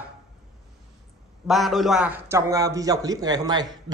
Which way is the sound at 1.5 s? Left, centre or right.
Centre.